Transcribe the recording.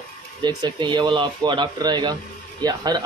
देख सकते हैं ये वाला आपको अडाप्टर रहेगा। या हर।